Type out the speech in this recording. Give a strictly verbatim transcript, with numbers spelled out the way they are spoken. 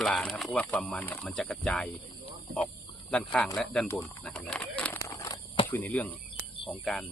ลานะครับเพราะว่าความมันเนี่ยมันจะกระจาย ออกด้านข้างและด้านบนนะครับนะ ช่วยในเรื่องของการ